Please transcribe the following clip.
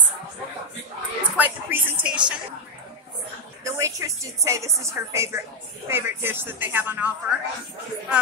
It's quite the presentation. The waitress did say this is her favorite dish that they have on offer.